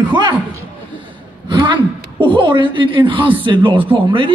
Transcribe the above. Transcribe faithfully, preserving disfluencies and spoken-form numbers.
Han och har en, en, en Hasselbladskamera.